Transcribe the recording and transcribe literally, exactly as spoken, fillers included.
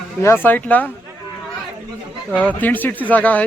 या साईडला अ, तीन सीटची जागा आहे.